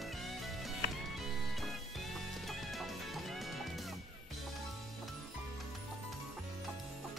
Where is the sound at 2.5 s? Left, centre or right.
Centre.